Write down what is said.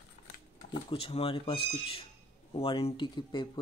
ये कुछ हमारे पास कुछ वारंटी के पेपर।